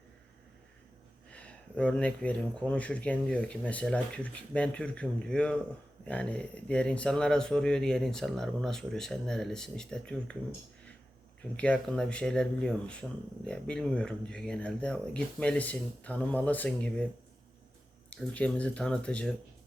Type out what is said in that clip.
Örnek vereyim, konuşurken diyor ki mesela Türk, ben Türk'üm diyor. Yani diğer insanlara soruyor, diğer insanlar buna soruyor. Sen nerelisin? İşte Türk'üm. Türkiye hakkında bir şeyler biliyor musun? Ya bilmiyorum diyor genelde. Gitmelisin, tanımalısın gibi ülkemizi tanıtıcı.